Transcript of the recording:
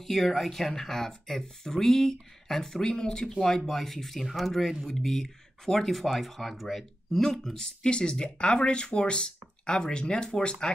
Here I can have a 3, and 3 multiplied by 1500 would be 4500 newtons. This is the average force, average net force.